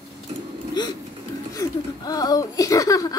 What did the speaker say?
Oh, yeah.